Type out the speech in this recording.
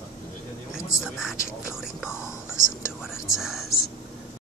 It's the magic floating ball. Listen to what it says.